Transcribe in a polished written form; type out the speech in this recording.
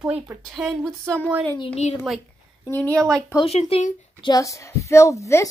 Play pretend with someone and you need a potion thing, just fill this.